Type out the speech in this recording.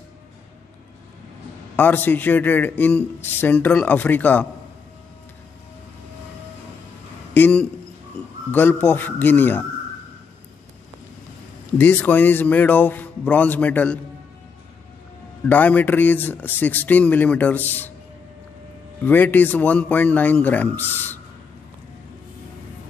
Are situated in Central Africa in Gulf of Guinea. This coin is made of bronze metal. Diameter is 16 millimeters. Weight is 1.9 grams.